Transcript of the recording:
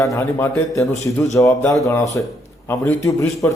જાનહાનિ માટે તેનું સીધું જવાબદાર ગણાશે. આ મૃત્યુ બ્રિજ પર.